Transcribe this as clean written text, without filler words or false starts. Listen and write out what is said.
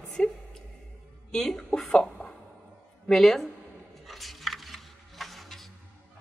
E o foco, beleza?